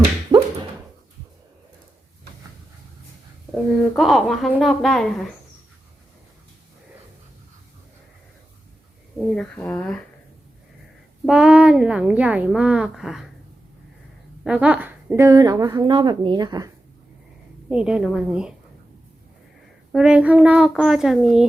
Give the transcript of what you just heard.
ปุ๊บ เออก็ออกมาข้างนอกได้นะคะ นี่นะคะ บ้านหลังใหญ่มากค่ะ แล้วก็เดินออกมาข้างนอกแบบนี้นะคะ นี่เดินออกมาตรงนี้ บริเวณข้างนอกก็จะมี